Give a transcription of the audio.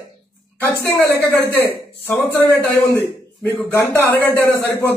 ఖచ్చితంగా లెక్క కడితే సంవత్సరమే టైం ఉంది. మీకు గంట అరగంట అయినా సరిపోతుంది.